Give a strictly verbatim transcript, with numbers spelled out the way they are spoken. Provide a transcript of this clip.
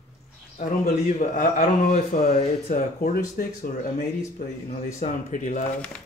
I don't believe, I, I don't know if uh, it's uh, quarter sticks or M eighties, but you know, they sound pretty loud.